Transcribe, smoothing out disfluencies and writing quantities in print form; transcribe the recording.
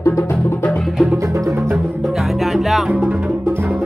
Dahan-dahan lang.